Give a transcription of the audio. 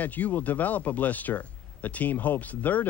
You will develop a blister. The team hopes their